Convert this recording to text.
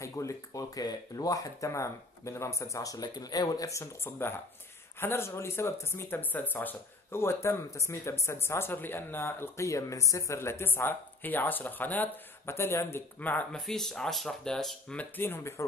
حيقول لك okay الواحد تمام بالنظام السادس عشر، لكن ال A وال F شنو تقصد بها؟ حنرجع لسبب تسميته بالسادس عشر. هو تم تسميته بالسادس عشر لأن القيم من 0 ل 9 هي 10 خانات، بالتالي عندك مع ما فيش 10 11 ممثلينهم بحروف.